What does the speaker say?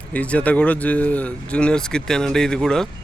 ఈ జత కూడా జూనియర్స్కి ఇత్తేనండి ఇది కూడా.